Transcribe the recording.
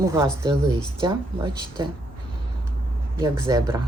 Смугасте листя, бачите, як зебра.